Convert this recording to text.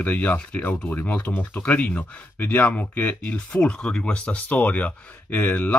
Dagli altri autori. Molto molto carino. Vediamo che il fulcro di questa storia è